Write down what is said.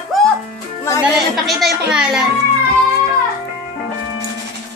Sandali, ipakita yung pangalan.